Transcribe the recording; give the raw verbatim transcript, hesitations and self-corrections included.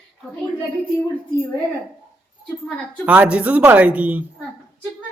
पुढला किती उडती होय ग. चुप म्हणा, चुप. आजीच बाळ आहे ती. हा, चुप.